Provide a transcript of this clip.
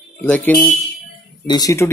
लेकिन DC to